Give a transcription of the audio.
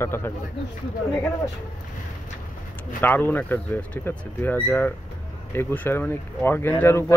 থাকবে দারুণ একটা ড্রেস, ঠিক আছে? 2021 সালে মানে অর্গেঞ্জার উপর।